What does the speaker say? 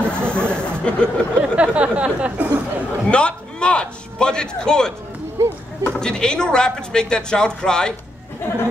Not much, but it could. Did Anal Rapids make that child cry?